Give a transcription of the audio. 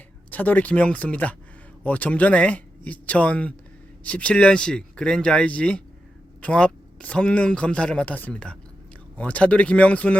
차돌이 김영수입니다. 좀 전에 2017년식 그랜저 IG 종합 성능 검사를 맡았습니다. 차돌이 김영수는